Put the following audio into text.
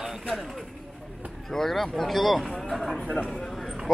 Килограмм, полкило.